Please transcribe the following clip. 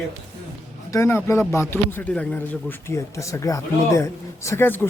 आता आहे ना, आपल्याला बाथरूमसाठी लागणाऱ्या ज्या गोष्टी आहेत त्या सगळ्या आतमध्ये आहेत, सगळ्याच गोष्टी.